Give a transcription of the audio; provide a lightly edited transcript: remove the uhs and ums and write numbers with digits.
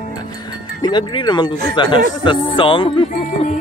Ning agree naman ko sa song.